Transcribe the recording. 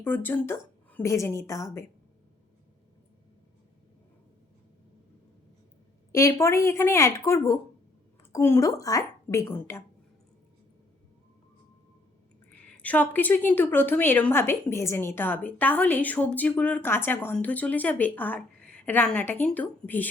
পর্যন্ত ভেজে নিতে হবে। এরপরেই এখানে অ্যাড করব কুমড়ো আর বেগুনটা। সব কিছু কিন্তু প্রথমে এরমভাবে ভেজে নিতে হবে, তাহলে সবজিগুলোর কাঁচা গন্ধ চলে যাবে আর রান্নাটা কিন্তু ভীষণ।